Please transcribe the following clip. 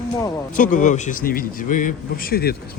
Мало. Сколько вы вообще с ней видите? Вы вообще редко с